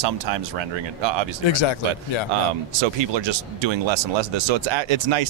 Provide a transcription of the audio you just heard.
Sometimes rendering it, obviously. Exactly. But, yeah. So people are just doing less and less of this. So it's nice.